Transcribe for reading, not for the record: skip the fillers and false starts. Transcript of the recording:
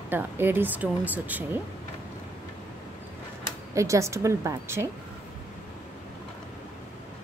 AD stones వచ్చాయి. Adjustable back chain.